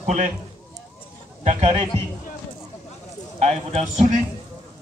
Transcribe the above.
Kule dakare bi ay budan suli.